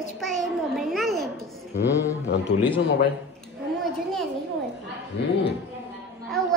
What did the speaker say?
પર એ મોબાઈલ ના લેતી. અને તું લીધું મોબાઈલ? હું હજુ ને નહીં હોય.